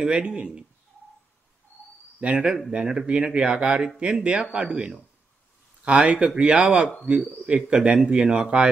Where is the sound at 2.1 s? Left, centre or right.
Right.